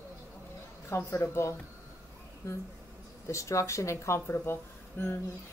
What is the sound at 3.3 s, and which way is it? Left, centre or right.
Speech, left.